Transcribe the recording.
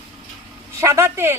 সাদা তেল।